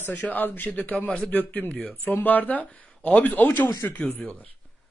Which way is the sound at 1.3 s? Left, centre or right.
Left.